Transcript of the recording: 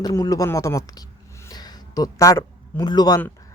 মূল্যবান মতামত কী? তো তার মূল্যবান।